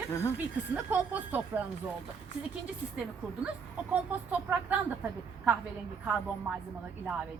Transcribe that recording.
Bir kısım da kompost toprağınız oldu. Siz ikinci sistemi kurdunuz. O kompost topraktan da tabii kahverengi karbon malzemeler ilave.